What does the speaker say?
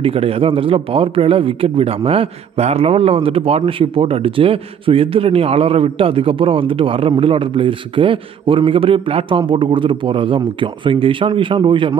கிடையாது. அந்த இடத்துல பவர் பிளேயில் விக்கெட் விடாமல் வேறு லெவலில் வந்துட்டு பார்ட்னர்ஷிப் போட்டு அடித்து, ஸோ எதிரணி அலற விட்டு அதுக்கப்புறம் வந்துட்டு வர்ற மிடில் ஆர்டர் பிளேயர்ஸுக்கு ஒரு மிகப்பெரிய பிளாட்ஃபார்ம் போட்டு கொடுத்துட்டு போகிறது தான் முக்கியம். ஸோ இங்கே இஷான் கிஷன், ரோஹித் சர்மா.